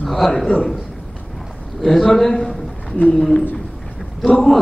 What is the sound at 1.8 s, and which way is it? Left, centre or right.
Speech, centre.